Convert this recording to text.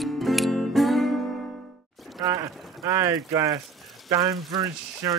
Alright, class. Time for short.